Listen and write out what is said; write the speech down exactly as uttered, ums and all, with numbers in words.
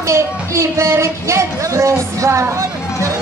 И берекет връзва.